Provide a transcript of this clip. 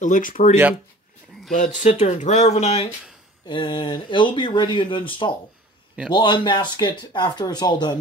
It looks pretty. Yep. Let it sit there and dry overnight, and it'll be ready to install. Yep. We'll unmask it after it's all done.